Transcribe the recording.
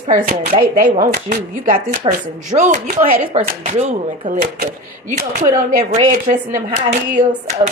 Person, they want you. You got this person drooling. You gonna have this person drooling, collector. You gonna put on that red dress and them high heels.